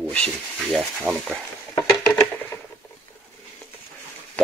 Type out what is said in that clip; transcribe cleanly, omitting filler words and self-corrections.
8. А ну-ка.